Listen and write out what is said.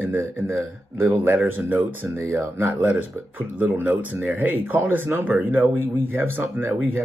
In the little letters and notes and the not letters, but put little notes in there. Hey, call this number. You know, we have something that we have.